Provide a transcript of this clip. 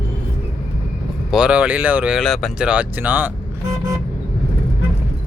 போகிற வழியில் ஒரு வேளை பஞ்சர் ஆச்சுன்னா.